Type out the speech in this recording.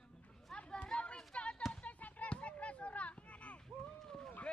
Abara pincok cocok sakres-sakres ora.